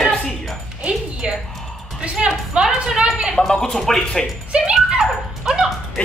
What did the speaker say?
Siia. Ei. Kristina, ma arvan, et see on aeg minna. Ma kutsun politsei. See on minu telefon. Anna.